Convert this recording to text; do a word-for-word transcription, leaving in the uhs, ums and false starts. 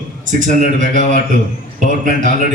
Six hundred megawatt power plant already.